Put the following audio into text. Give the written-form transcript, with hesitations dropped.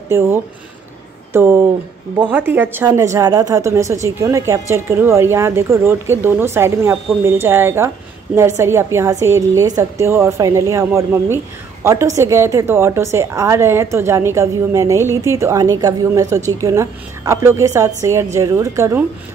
हो। तो बहुत ही अच्छा नज़ारा था, तो मैं सोची क्यों ना कैप्चर करूँ। और यहाँ देखो रोड के दोनों साइड में आपको मिल जाएगा नर्सरी, आप यहाँ से ले सकते हो। और फाइनली हम और मम्मी ऑटो से गए थे, तो ऑटो से आ रहे हैं। तो जाने का व्यू मैं नहीं ली थी, तो आने का व्यू मैं सोची क्यों ना आप लोग के साथ शेयर ज़रूर करूँ।